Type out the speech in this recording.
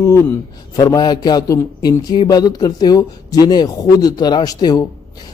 फरमाया, क्या तुम इनकी इबादत करते हो जिन्हें खुद तराशते हो?